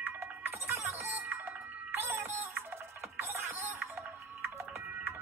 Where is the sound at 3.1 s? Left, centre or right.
Right.